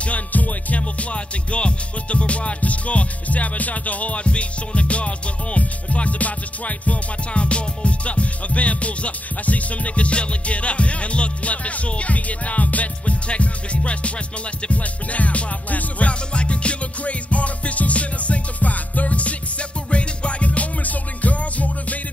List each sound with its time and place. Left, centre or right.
0.0 s music: left